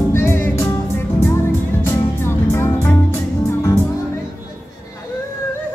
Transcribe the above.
I said we gotta get a change now. We gotta make a change now. We wanna make.